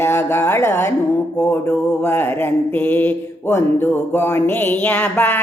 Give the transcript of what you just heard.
ಕೊಡುವರಂತೆ. ಒಂದು ಗೊನೆಯ.